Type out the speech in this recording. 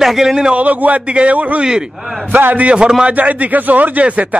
Dhexgelinina odagu waa digaya, wuxuu yidhi Fahad iyo Farmaajo ciddii ka soo hor jeesata.